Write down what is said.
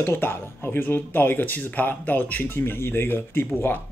都打了，好，比如说到一个70%到群体免疫的一个地步的话。